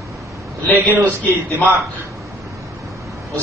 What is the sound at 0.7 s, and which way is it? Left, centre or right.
Speech, right.